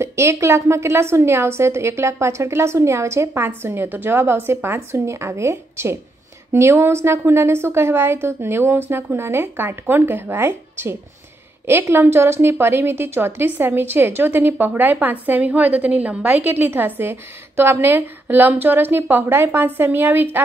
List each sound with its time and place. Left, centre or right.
0.0 s a woman's voice: right